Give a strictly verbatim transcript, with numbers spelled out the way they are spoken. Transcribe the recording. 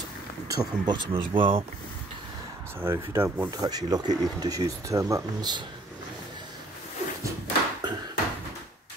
Top and bottom as well. So if you don't want to actually lock it, you can just use the turn buttons.